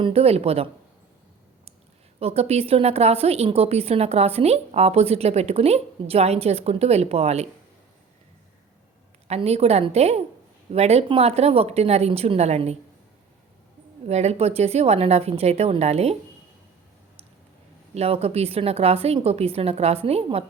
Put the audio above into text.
ఉంటూ వెళ్ళిపోదాం. ఒక పీస్లో ఉన్న క్రాసు ఇంకో పీస్లో ఉన్న క్రాస్ని ఆపోజిట్లో పెట్టుకుని జాయిన్ చేసుకుంటూ వెళ్ళిపోవాలి. అన్నీ కూడా అంతే. వెడల్పు మాత్రం 1.5 ఇంచు ఉండాలండి. వెడల్పు వచ్చేసి 1.5 ఇంచ్ అయితే ఉండాలి. ఇలా ఒక పీస్లో ఉన్న క్రాస్ ఇంకో పీస్లో ఉన్న క్రాస్ని మొత్తం.